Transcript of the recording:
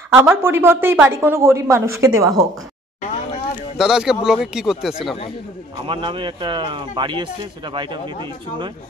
আমার পরিবর্তে এই বাড়ি কোনো গরিব মানুষকে দেওয়া হোক। দাদা, আজকে ব্লকে কি করতে এসেছেন আপনি? আমার নামে একটা বাড়ি এসছে, সেটা বাড়িটা আমি নিতে ইচ্ছুক নয়।